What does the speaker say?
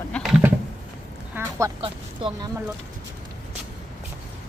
นะ หาขวดก่อน ตวงน้ำมันลด